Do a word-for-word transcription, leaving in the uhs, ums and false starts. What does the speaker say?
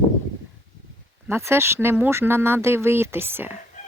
На це ж не можна надивитися.